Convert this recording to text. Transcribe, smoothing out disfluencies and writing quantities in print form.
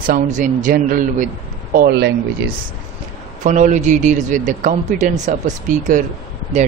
Sounds in general with all languages. Phonology deals with the competence of a speaker, that